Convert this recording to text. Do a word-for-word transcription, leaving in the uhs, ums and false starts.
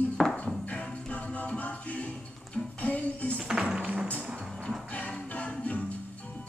N is for newt. And a newt.